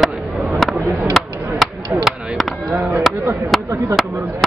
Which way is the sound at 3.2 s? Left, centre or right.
Right.